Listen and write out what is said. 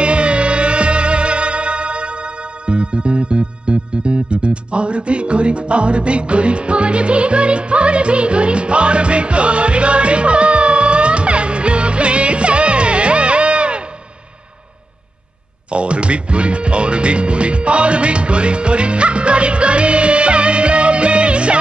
और भी गोरी, और भी गोरी, और भी गोरी, और भी गोरी, और भी गोरी गोरी। और भी गोरी, और भी गोरी, और भी गोरी गोरी गोरी गोरी।